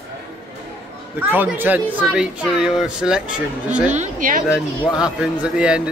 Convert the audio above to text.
The contents of each of your selections, is it? Yeah. And then what happens at the end?